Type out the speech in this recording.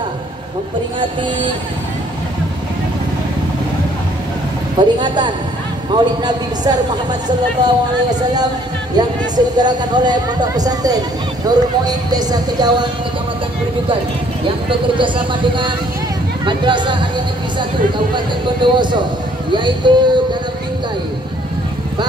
Memperingati peringatan Maulid Nabi Besar Muhammad Sallallahu Alaihi Wasallam yang diselenggarakan oleh Pondok Pesantren Nurul Muin Desa Kejawan, Kecamatan Grujugan, yang bekerja sama dengan Madrasah Aliyah Negeri 1 Kabupaten Bondowoso, yaitu dalam bingkai.